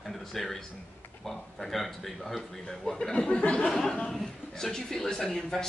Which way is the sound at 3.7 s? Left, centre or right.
Centre.